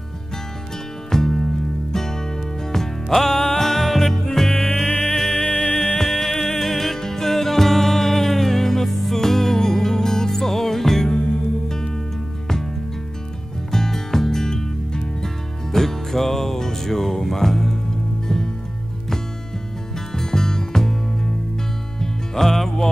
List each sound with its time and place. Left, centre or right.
1.1 s music: centre
13.7 s music: centre
20.2 s music: centre
22.0 s music: centre